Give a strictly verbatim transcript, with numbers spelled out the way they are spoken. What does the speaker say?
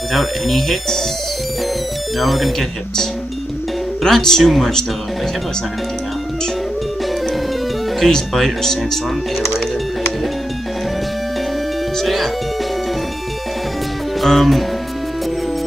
Without any hits? No, we're gonna get hits. But not too much though. Like, Headbutt's not gonna do that much. Could use Bite or Sandstorm. Either way, they're pretty good. So yeah. Um.